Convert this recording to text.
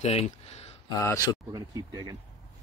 So we're going to keep digging.